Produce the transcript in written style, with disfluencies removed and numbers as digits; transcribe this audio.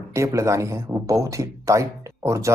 Tape लगानी है वो बहुत ही टाइट और।